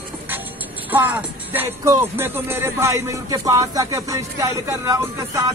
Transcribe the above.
हाँ देखो, मैं तो मेरे भाई मयूर के पास आके फ्री स्टाइल कर रहा उनके साथ।